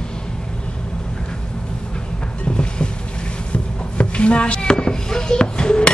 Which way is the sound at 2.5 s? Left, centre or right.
Left.